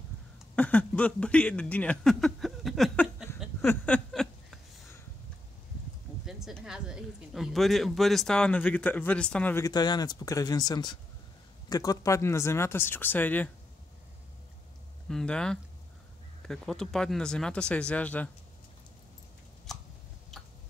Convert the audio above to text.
Бъди еде диня. Well, Vincent has it. He's gonna eat it. Бъди стана вегетарианец покрай Винсент. Каквото падне на земята, всичко се еде. Да. Каквото падне на земята, се изяжда.